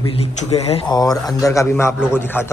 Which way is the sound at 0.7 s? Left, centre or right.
Centre.